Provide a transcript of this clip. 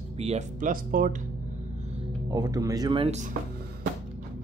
PF Plusport. Over to measurements.